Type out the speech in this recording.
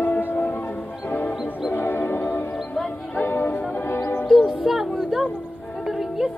Марья Ивановна узнала ту самую даму, которую несколько